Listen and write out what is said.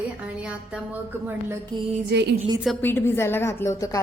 आणि आता मग म्हणलं की जे इडलीचं पीठ भिजायला घातलं होतं काल.